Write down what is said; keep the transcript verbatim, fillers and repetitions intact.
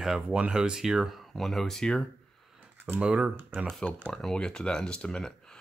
Have one hose here, one hose here, the motor, and a fill port, and we'll get to that in just a minute.